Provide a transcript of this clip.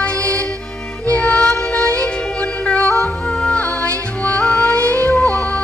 ยามไหนคุณร้องไห้ไว้